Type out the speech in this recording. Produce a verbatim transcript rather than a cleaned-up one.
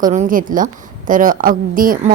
करून घेतलं. तर अगदी.